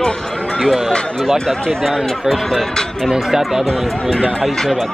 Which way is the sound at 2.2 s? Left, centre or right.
Centre.